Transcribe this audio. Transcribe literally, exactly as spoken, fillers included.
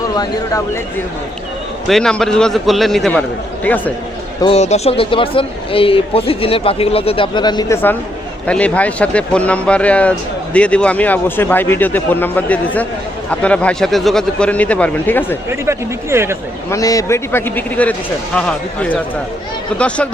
One zero double eight zero four. তো এই নাম্বারে যোগাযোগ করলে নিতে পারবে, ঠিক আছে? তো দর্শক দেখতে পাচ্ছেন, এই পঁচিশ দিনের পাখিগুলো যদি আপনারা নিতে চান তাহলে এই ভাইয়ের সাথে ফোন নাম্বার দিয়ে দিব আমি। অবশ্যই ভাই ভিডিওতে ফোন নাম্বার দিয়ে দিছে, আপনারা ভাইয়ের সাথে যোগাযোগ করে নিতে পারবেন, ঠিক আছে? এটি পাখি বিক্রি হয়ে গেছে। মানে বেটি পাখি বিক্রি করে দিচ্ছেন? হ্যাঁ হ্যাঁ, বিক্রি হয়ে আচ্ছা আচ্ছা। তো দর্শক।